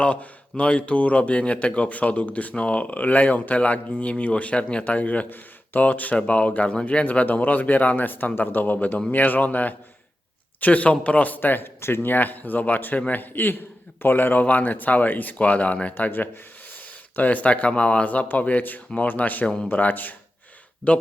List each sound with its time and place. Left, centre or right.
0.0 s speech: left